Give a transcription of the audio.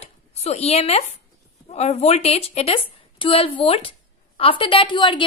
So EMF or voltage, it is 12 volt. After that you are